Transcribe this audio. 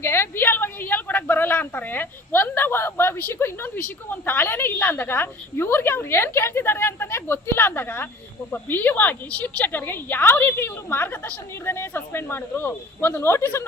BLOಗೆ EL ಕೊಡಕ್ ಬರಲ್ಲ ಅಂತಾರೆ. ಒಂದ ವಿಷಯಕ್ಕೂ ಇನ್ನೊಂದು ವಿಷಯಕ್ಕೂ ಒಂದು ತಾಳೇನೆ ಇಲ್ಲ ಅಂದಾಗ, ಇವ್ರಿಗೆ ಅವ್ರು ಏನ್ ಕೇಳ್ತಿದ್ದಾರೆ ಅಂತಾನೆ ಗೊತ್ತಿಲ್ಲ ಅಂದಾಗ, ಒಬ್ಬ BEO ಆಗಿ ಶಿಕ್ಷಕರಿಗೆ ಯಾವ ರೀತಿ ಇವರು ಮಾರ್ಗದರ್ಶನ ನೀಡದೇನೆ ಸಸ್ಪೆಂಡ್ ಮಾಡಿದ್ರು? ಒಂದು ನೋಟಿಸ್.